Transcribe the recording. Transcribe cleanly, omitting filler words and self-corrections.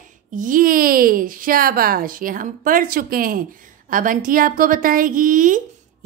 ये। शाबाश, ये हम पढ़ चुके हैं। अब आंटी आपको बताएगी।